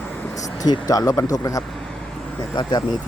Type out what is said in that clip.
ที่จอดรถบรรทุกนะครับ เนี่ยก็จะมี